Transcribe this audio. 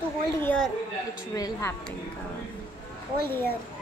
To hold here. It will happen, Karan. Hold here.